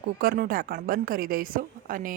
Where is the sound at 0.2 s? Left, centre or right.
Right.